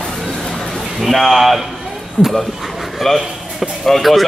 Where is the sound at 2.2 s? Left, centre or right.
Left.